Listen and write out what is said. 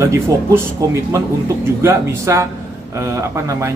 Lagi fokus komitmen untuk juga bisa